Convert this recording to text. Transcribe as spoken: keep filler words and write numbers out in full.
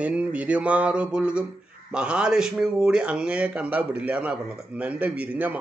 നിൻ വിരുമാറു പുൽകും. മഹാലക്ഷ്മി കൂടി അങ്ങയെ കണ്ടാൽ വിടില്ല എന്നാണ് പറഞ്ഞത്. നിന്റെ വിരിഞ്ഞ.